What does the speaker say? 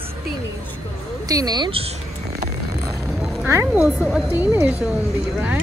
Teenage girl. Teenage. I'm also a teenager only, right?